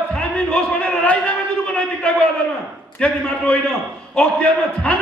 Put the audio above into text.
छानबिन होस् भनेर राजीनामा दिनुभयो नैतिकताको आधारमा। त्यति मात्र होइन, अख्तियारमा छानबिन।